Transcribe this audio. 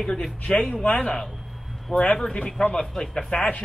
If Jay Leno were ever to become the fashion